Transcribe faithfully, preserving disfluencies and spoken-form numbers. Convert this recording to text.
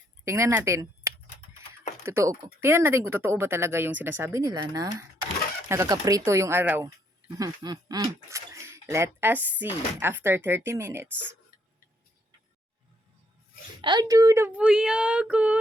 Tingnan natin. Totoo. Tingnan natin kung totoo ba talaga yung sinasabi nila na nakakaprito yung araw. Let us see after thirty minutes. Ado na po ako.